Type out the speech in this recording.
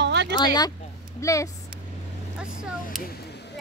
What you say? Oh, bless. Also.